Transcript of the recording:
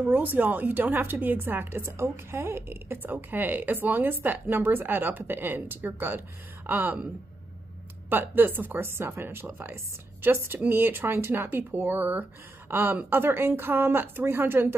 The rules, y'all, you don't have to be exact. It's okay. It's okay. As long as that numbers add up at the end, you're good. But this, of course, is not financial advice. Just me trying to not be poor. Other income, 330.